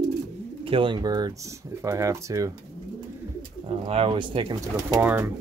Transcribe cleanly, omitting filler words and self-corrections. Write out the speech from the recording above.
Killing birds if I have to. I always take them to the farm.